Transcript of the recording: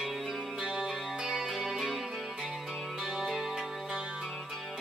(no speech)